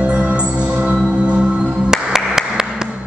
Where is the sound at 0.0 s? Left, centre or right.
Right.